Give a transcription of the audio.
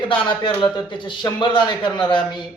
दाणा पेरला तर त्याचे 100 दाणे करणार आहे आम्ही.